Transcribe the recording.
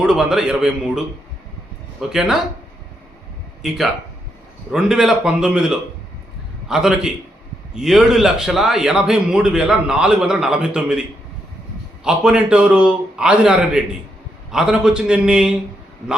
323. ఓకేనా? ఇక 2019లో అతనికి 7,83,449. అపోనెంట్ ఎవరు? ఆదినారాయణ రెడ్డి. అతనికి వచ్చింది ఎన్ని?